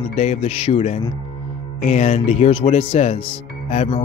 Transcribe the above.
The day of the shooting, and here's what it says. I haven't